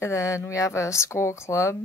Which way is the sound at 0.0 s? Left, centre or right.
Left.